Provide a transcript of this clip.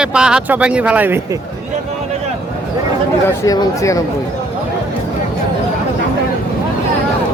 পা হাত সব ভেঙে ফেলাইবে। 82 এবং 96।